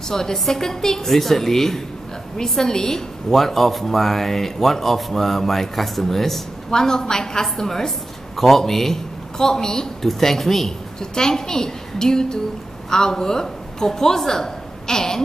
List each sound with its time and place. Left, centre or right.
0.1 s a woman's voice: centre